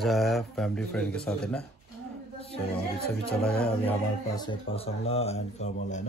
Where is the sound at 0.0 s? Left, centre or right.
Centre.